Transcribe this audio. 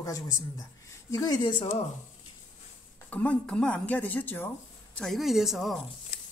가지고 있습니다. 이거에 대해서 금방 암기가 되셨죠? 자, 이거에 대해서.